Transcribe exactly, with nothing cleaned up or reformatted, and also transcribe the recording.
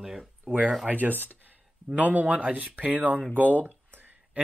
There, where I just, normal one, I just painted on gold.